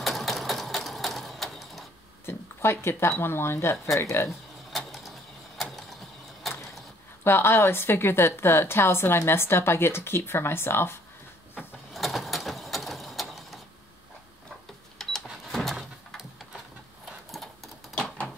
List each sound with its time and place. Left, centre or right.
0.0 s sewing machine: centre
2.2 s a woman's voice: left
4.3 s mechanisms: centre
7.2 s a woman's voice: left
11.9 s mechanisms: centre
15.0 s power windows: centre
15.5 s door: centre
17.9 s a sound: centre